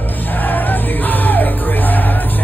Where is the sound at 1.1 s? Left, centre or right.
Left.